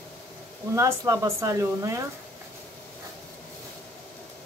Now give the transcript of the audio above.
У нас слабосоленая.